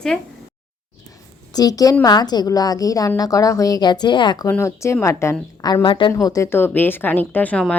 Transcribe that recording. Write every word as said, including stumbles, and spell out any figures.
Chicken, মাছ এগুলো আগেই রান্না করা হয়ে গেছে, এখন হচ্ছে মাটন। আর মাটন হতে তো বেশ খানিকটা সময়।